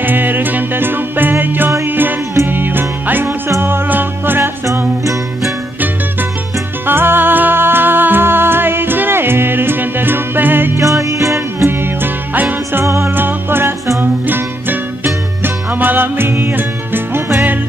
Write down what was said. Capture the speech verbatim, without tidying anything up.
Que entre tu pecho y el mío hay un solo corazón. Ay, creer que entre tu pecho y el mío hay un solo corazón. Amada mía, mujer.